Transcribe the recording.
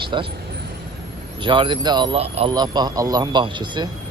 Jardim'de Allah'ın bahçesi.